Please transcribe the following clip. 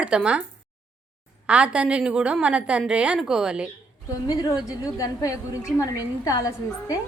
పడతామా? ఆ తండ్రిని కూడా మన తండ్రే అనుకోవాలి. 9 రోజులు గణపయ్య గురించి మనం ఎంత ఆలోచిస్తే.